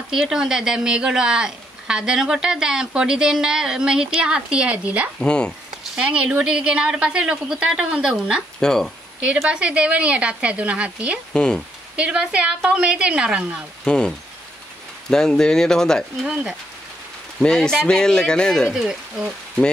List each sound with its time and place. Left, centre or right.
0.1 s a woman's voice: centre
5.2 s speech: centre
5.9 s a woman's voice: centre
8.5 s speech: centre
9.5 s speech: centre
11.3 s speech: centre
12.0 s a woman's voice: centre
13.8 s speech: centre
17.4 s speech: centre
18.7 s a woman's voice: centre